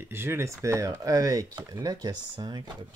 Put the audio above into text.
Je l'espère avec la case 5. Hop,